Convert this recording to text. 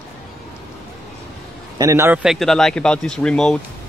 And another fact that I like about this remote